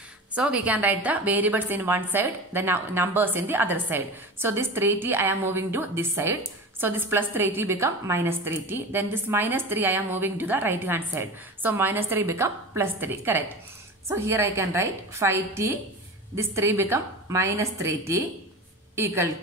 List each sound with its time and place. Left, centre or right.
0.3 s a woman's voice: centre